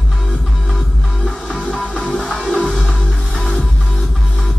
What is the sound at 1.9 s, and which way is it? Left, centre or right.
Music, centre.